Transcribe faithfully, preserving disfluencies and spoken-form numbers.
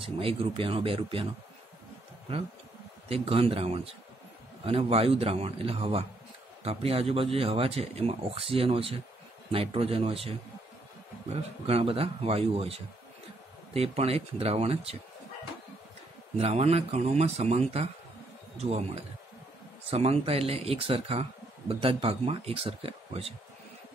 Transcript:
એક રૂપિયાનો, બે રૂપિયાનો, બરાબર? તે ઘન દ્રાવણ છે. અને વાયુ દ્રાવણ એટલે હવા. તો આપણી આજુબાજુ જે હવા છે એમાં ઓક્સિજન હોય છે, નાઇટ્રોજન હોય છે, બરાબર? ઘણા બધા વાયુ હોય છે, તે પણ એક દ્રાવણ જ છે. દ્રાવણના કણોમાં સમાંગતા જોવા મળે છે. સમાંગતા એટલે એક સરખા, બધા જ ભાગમાં એક સરખા હોય છે.